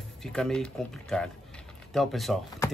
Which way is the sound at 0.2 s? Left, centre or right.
Centre.